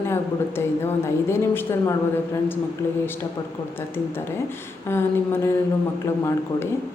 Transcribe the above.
ಆಗ್ಬಿಡುತ್ತೆ ಇದು. ಒಂದು 5 ನಿಮಿಷದಲ್ಲಿ ಮಾಡ್ಬೋದು ಫ್ರೆಂಡ್ಸ್. ಮಕ್ಕಳಿಗೆ ಇಷ್ಟಪಟ್ಟು ಕೊಡ್ತಾರೆ, ತಿಂತಾರೆ. ನಿಮ್ಮ ಮನೆಯಲ್ಲೂ ಮಕ್ಳಿಗೆ ಮಾಡಿಕೊಡಿ.